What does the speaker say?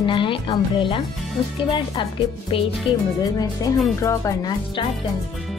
है अम्ब्रेला। उसके बाद आपके पेज के मिडल में से हम ड्रॉ करना स्टार्ट करेंगे।